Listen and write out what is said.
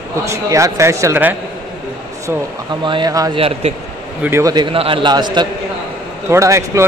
कुछ यार फेस्ट चल रहा है। सो हम आए हैं आज यार, वीडियो को देखना एंड लास्ट तक थोड़ा एक्सप्लोर।